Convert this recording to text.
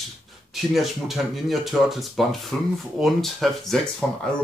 Teenage Mutant Ninja Turtles Band 5 und Heft 6 von Iron